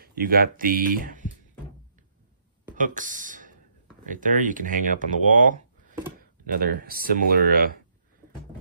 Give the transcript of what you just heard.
You got the hooks right there. You can hang up on the wall. Another similar